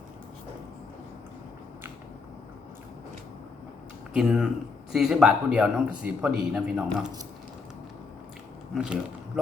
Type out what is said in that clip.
กิน40 บาทผู้เดียวน้องก็สิพอดีนะพี่น้องเนาะ มันสิ